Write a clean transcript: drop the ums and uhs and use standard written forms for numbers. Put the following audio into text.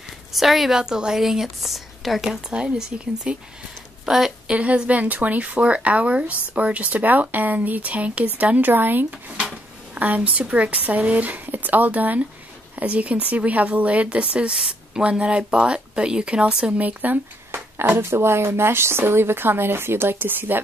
Sorry about the lighting, it's dark outside as you can see. But it has been 24 hours, or just about, and the tank is done drying. I'm super excited. It's all done. As you can see, we have a lid. This is one that I bought, but you can also make them out of the wire mesh, so leave a comment if you'd like to see that.